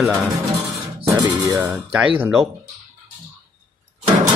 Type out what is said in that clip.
Là sẽ bị cháy cái thanh đốt.